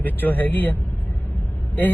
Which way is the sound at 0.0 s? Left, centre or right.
Left.